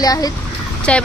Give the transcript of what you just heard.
आहेत. चाय.